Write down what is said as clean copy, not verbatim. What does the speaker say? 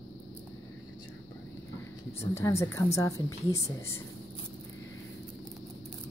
Good job, buddy. Keep working. Sometimes it comes off in pieces.